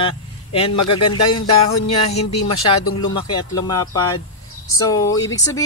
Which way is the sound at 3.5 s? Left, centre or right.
Centre.